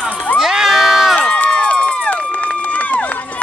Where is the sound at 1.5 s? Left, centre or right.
Left.